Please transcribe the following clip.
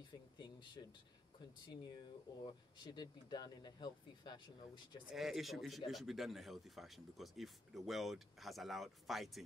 Beefing thing should continue, or should it be done in a healthy fashion, or we should just It should be done in a healthy fashion, because if the world has allowed fighting.